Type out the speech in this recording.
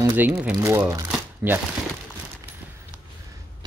Dính phải mua ở Nhật.